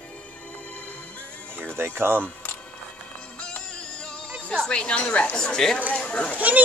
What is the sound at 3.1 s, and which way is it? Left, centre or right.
Music, left.